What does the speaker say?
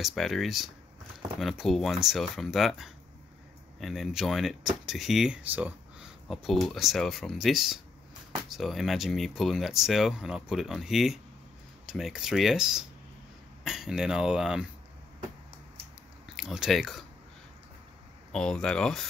Batteries. I'm going to pull one cell from that and then join it to here. So I'll pull a cell from this. So imagine me pulling that cell, and I'll put it on here to make 3S, and then I'll take all that off.